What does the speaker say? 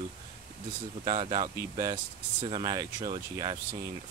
This is without a doubt the best cinematic trilogy I've seen.